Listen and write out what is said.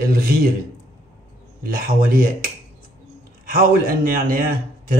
الغيرة اللي حواليك. حاول ان يعني.